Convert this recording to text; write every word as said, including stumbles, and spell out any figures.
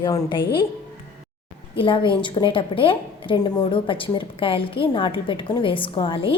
ఉంటాయి. ఇలా వేయించుకునేటప్పుడే రెండు మూడు పచ్చిమిరపకాయలకి నాట్లు పెట్టుకుని వేసుకోవాలి.